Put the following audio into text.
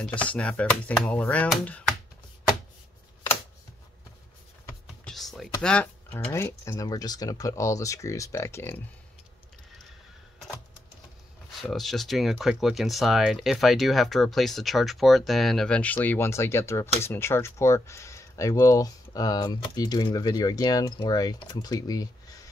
And just snap everything all around. Just like that. All right, and then we're just going to put all the screws back in. So it's just doing a quick look inside. If I do have to replace the charge port, then eventually once I get the replacement charge port, I will be doing the video again where I completely